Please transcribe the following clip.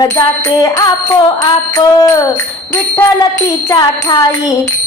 जाते आपोआप विठ्ठल तिच्या ठाई.